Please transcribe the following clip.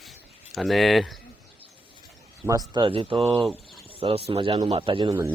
અને મસ્ત હજી તો સરસ મજાનું માતાજીનું મંદિર.